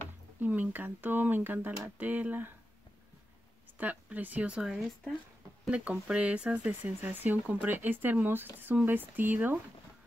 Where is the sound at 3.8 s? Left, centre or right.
Right.